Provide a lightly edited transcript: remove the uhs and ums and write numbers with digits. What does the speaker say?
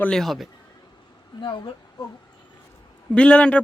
করলেই হবে। না। বিল্লাল।